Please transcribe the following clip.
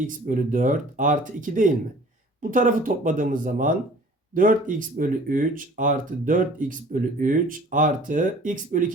X bölü 4 artı 2 değil mi? Bu tarafı topladığımız zaman 4x bölü 3 artı 4x bölü 3 artı x bölü 2.